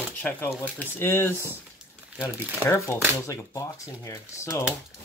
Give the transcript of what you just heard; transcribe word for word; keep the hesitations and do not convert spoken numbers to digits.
Check out what this is. Gotta be careful, it feels like a box in here. So.